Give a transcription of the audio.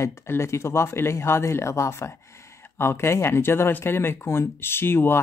التي تضاف إليه هذه الإضافة. Okay، يعني جذر الكلمة يكون شيء واحد.